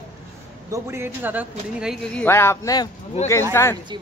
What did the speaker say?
दो पूड़ी खाई थी, ज़्यादा पूड़ी नहीं खाई क्योंकि भाई आपने भूखे इंसान।